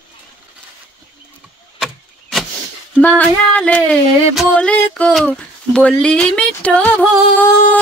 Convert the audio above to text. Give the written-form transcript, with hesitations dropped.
मायाले बोलेको बोली मिठो भो।